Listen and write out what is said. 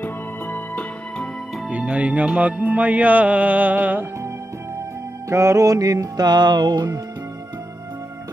Inay nga magmaya karon in town.